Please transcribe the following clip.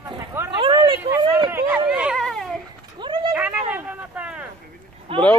¡Córrele, córrele, córrele! ¡Córrele, Gánale, Renata! Bravo.